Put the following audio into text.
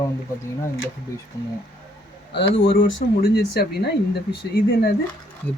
வந்து பார்த்தீங்கன்னா இந்த ஃபுட்டு யூஸ் பண்ணுவோம். அதாவது ஒரு வருஷம் முடிஞ்சிருச்சு அப்படின்னா இந்த ஃபிஷ். இது என்னது? இது.